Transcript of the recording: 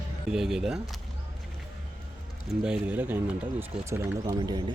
ఇదే గేదె 85,000కి అయిందంట. చూసుకోవచ్చు, ఎలా ఉందో కామెంట్ చేయండి.